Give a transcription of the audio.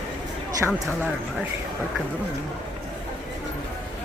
Çantalar var. Bakalım.